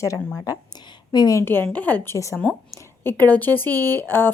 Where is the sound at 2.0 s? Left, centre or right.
Left.